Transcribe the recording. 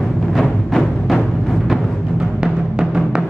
(no speech)